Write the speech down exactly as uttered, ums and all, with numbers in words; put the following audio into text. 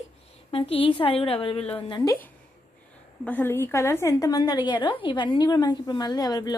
మనకి ఈ సారీ కూడా అవైలబుల్లో ఉందండి. అసలు ఈ కలర్స్ ఎంతమంది అడిగారో ఇవన్నీ కూడా మనకి ఇప్పుడు మళ్ళీ అవైలబుల్.